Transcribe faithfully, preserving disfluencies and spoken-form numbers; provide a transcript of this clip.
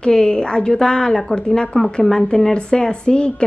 Que ayuda a la cortina como que mantenerse así, que